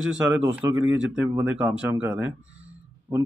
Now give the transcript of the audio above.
सारे दोस्तों के लिए जितने भी बंदे काम शाम कर रहे हैं उन।